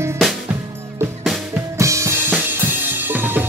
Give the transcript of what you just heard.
(no speech)